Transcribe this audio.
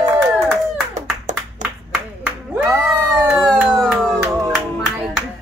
It's big. Oh my.